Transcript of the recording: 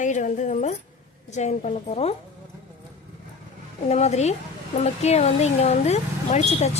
Side வந்து நம்ம join பண்ண போகிறோம். இந்த மாதிரி நம்ம கீழே வந்து இங்கே வந்து மடித்து.